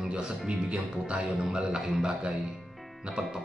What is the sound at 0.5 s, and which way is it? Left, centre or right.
Speech, right.